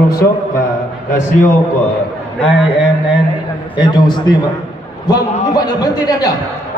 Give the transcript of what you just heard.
Microsoft và là CEO của INN Edu Steam ạ. Vâng, như vậy là mấy thông tin em nhỉ?